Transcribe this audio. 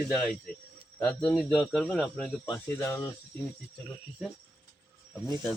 দাঁড়াইছে, তার জন্য দোয়া করবেন। আপনাকে পাশে দাঁড়ানোর তিনি চেষ্টা করতেছেন, আপনি তার।